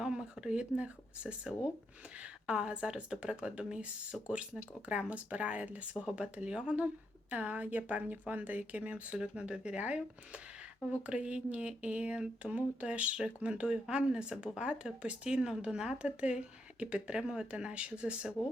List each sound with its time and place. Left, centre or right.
0.0 s speech: centre
7.3 s speech: right